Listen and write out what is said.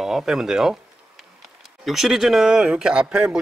빼면 돼요. 6 시리즈는 이렇게 앞에